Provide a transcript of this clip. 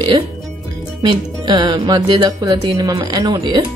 මේ මැදේ දක්වලා තියෙන්නේ මම ඇනෝඩය.